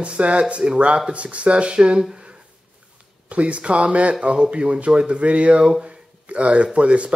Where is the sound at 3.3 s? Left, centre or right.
Right.